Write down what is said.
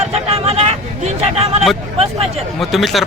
टायमाला, 3च्या टायमाला बस पाहिजे. मग तुम्ही.